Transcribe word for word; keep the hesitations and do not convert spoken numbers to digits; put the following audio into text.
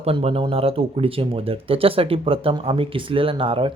आपण बनवणार आहोत उकडीचे मोदक. त्याच्यासाठी प्रथम आम्ही किसलेला नारळ.